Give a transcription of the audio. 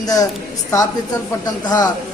ಸ್ಥಾಪಿಸಲ್ಪಟ್ಟಂತಹ.